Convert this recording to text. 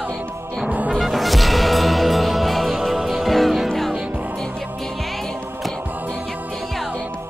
Yippee-yo.